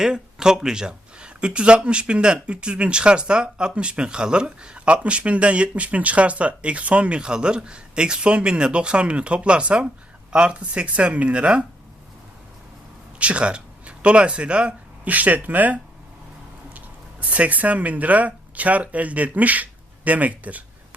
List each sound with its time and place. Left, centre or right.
0.0 s speech: centre
13.1 s speech: right